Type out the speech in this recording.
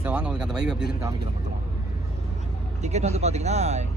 சரி வாங்க, உங்களுக்கு அந்த வைப் எப்படி இருக்குன்னு காமிக்கிறேன். மொத்தமாக டிக்கெட் வந்து பார்த்தீங்கன்னா